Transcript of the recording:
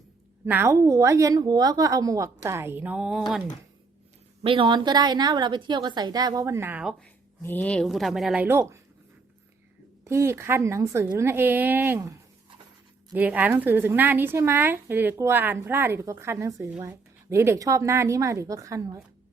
หนาวหัวเย็นหัวก็เอาหมวกใส่นอน ไม่นอนก็ได้นะ เวลาไปเที่ยวก็ใส่ได้เพราะมันหนาว นี่คุณครูทำเป็นอะไรลูก ที่คั่นหนังสือนั่นเอง เด็กอ่านหนังสือถึงหน้านี้ใช่ไหมเด็กกลัวอ่านพลาดเด็กก็คั่นหนังสือไว้เด็กชอบหน้านี้มากเด็กก็คั่นไว้